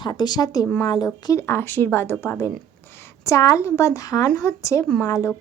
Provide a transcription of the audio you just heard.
সাথে সাথে মা লক্ষ্মীর আশীর্বাদও পাবেন। চাল বা ধান হচ্ছে মা লক্ষ্মীর।